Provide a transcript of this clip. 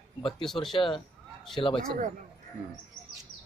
32 वर्ष शिलाबाईचं.